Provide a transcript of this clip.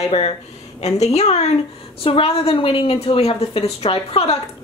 Fiber and the yarn. So rather than waiting until we have the finished dry product,